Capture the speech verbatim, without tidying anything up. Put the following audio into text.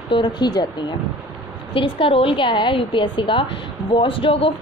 तो रखी जाती हैं। फिर इसका रोल क्या है U P S C का? Watch dog of.